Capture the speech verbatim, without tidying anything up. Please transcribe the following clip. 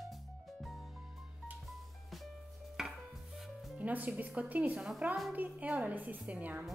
I nostri biscottini sono pronti e ora li sistemiamo.